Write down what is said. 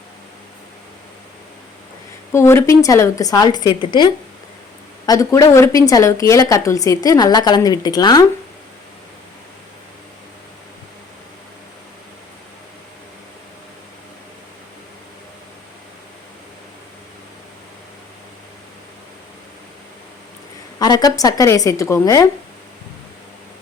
இப்போ ஒரு பிஞ்ச் அளவுக்கு சால்ட் சேர்த்துட்டு அது கூட ஒரு பிஞ்ச் அளவுக்கு ஏலக்காய் தூள் சேர்த்து நல்லா கலந்து விட்டுக்கலாம். அரை கப் சர்க்கரையை சேர்த்துக்கோங்க.